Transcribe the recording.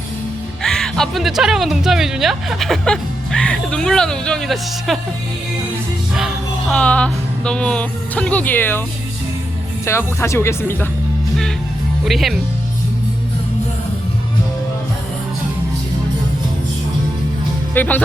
아픈데 촬영은 동참해주냐? 눈물 나는 우정이다 진짜. 아, 너무 천국이에요. 제가 꼭 다시 오겠습니다. 우리 햄. 여기 방탄.